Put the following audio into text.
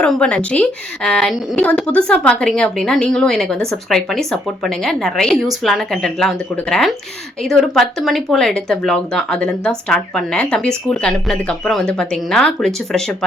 ரொம்ப நன்றி. நீங்கள் வந்து புதுசாக பார்க்குறீங்க அப்படின்னா நீங்களும் எனக்கு வந்து சப்ஸ்கிரைப் பண்ணி சப்போர்ட் பண்ணுங்கள். நிறைய யூஸ்ஃபுல்லான கண்டென்ட்லாம் வந்து கொடுக்குறேன். இது ஒரு 10 மணி போல் எடுத்த vlog தான். அதுலேருந்து தான் ஸ்டார்ட் பண்ணேன். தம்பி ஸ்கூலுக்கு அனுப்புனதுக்கப்புறம் வந்து பார்த்தீங்கன்னா குளிச்சு ஃப்ரெஷ்அப்.